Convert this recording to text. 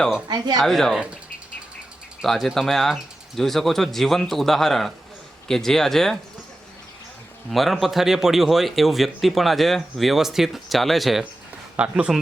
જાઓ, આવી જાઓ. તો આજે તમે આ જોઈ શકો છો જીવંત ઉદાહરણ કે જે આજે મરણ પથારીએ પડ્યું હોય એવું વ્યક્તિ પણ આજે વ્યવસ્થિત ચાલે છે. આટલું સુંદર.